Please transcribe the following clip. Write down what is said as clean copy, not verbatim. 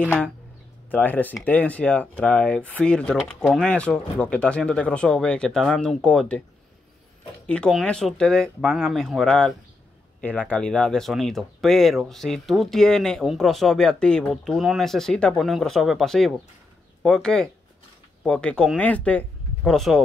Trae resistencia, trae filtro. Con eso, lo que está haciendo este crossover es que está dando un corte. Y con eso ustedes van a mejorar la calidad de sonido. Pero si tú tienes un crossover activo, tú no necesitas poner un crossover pasivo. ¿Por qué? Porque con este crossover